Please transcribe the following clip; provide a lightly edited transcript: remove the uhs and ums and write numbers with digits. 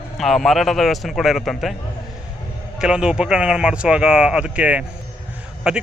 ಮಾರಾಟದ ವ್ಯವಸ್ಥೆ ಕೂಡ ಇರುತ್ತಂತೆ. ಕೆಲವೊಂದು ಉಪಕರಣಗಳನ್ನು ಮಾಡಿಸುವಾಗ ಅದಕ್ಕೆ ಅಧಿಕ.